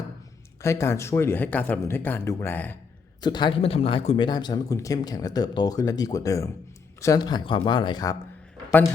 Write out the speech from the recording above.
ให้การช่วยเหลือให้การสนับสนุนให้การดูแล สุดท้ายที่มันทำร้ายคุณไม่ได้มันทำให้คุณเข้มแข็งและเติบโตขึ้นและดีกว่าเดิม ฉะนั้นหมายความว่าอะไรครับ ปัญหา